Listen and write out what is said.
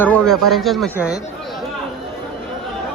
सर्व व्यापाऱ्यांच्याच म्हशी आहेत.